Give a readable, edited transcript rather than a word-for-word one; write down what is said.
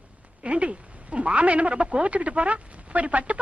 ஏண்டி, உன் மாமா என்னமோ ரொம்ப கோவிச்சுக்கிட்டு போறா? ஒரு பட்டு.